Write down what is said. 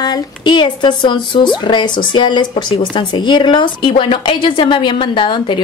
Y estas son sus redes sociales por si gustan seguirlos. Y bueno, ellos ya me habían mandado anteriormente.